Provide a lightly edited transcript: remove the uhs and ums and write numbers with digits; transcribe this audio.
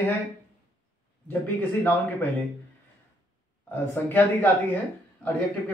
हैं। जब भी किसी नाउन के पहले संख्या दी जाती है, एडजेक्टिव के।